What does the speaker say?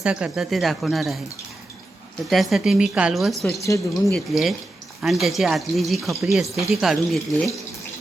कसा करतात ते दाखवणार आहे. तर त्यासाठी मी कालवं स्वच्छ धुवून घेतले आहे आणि त्याची आतली जी खपरी असते ती काढून घेतली आहे.